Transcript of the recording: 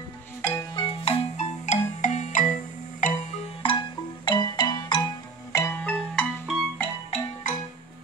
(no speech)